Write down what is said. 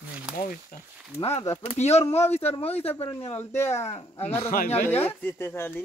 Ni Movistar. Nada, peor Movistar, pero ni en la aldea agarra señal ya. Existe esa línea.